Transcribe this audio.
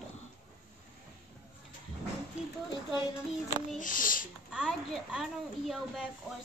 When people start teasing me, I don't yell back or.